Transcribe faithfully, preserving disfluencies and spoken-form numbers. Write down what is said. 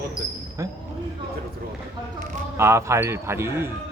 네? 밑으로 들어갔대. 아, 발, 발이.